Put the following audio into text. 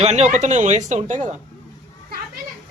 ఇవన్నీ ఒకతోనే వేస్తూ ఉంటాయి కదా.